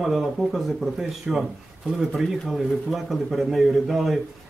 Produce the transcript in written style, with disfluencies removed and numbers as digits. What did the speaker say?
Дала покази про те, що коли ви приїхали, ви плакали, перед нею ридали.